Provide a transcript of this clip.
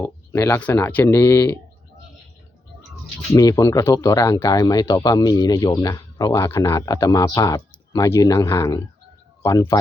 ในลักษณะเช่นนี้ มีผลกระทบต่อร่างกายไหมตอบว่ามีนะโยมนะ เพราะว่าขนาดอาตมาภาพมายืนห่างๆควันไฟ